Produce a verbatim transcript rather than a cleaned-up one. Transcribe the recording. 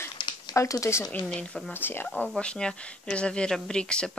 Ale tutaj są inne informacje. O właśnie, że zawiera brick.